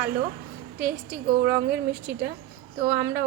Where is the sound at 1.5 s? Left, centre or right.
Centre.